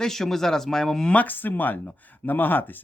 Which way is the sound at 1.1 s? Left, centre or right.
Left.